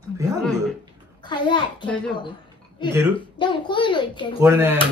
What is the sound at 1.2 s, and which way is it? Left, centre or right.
Speech, centre.